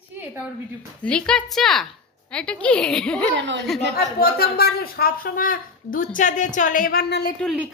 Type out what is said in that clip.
এটা ওর video. Liquor চা এটা কি? আর প্রথমবার সব সময় দুধ চা দিয়ে চলে, এবার নাহলে একটু।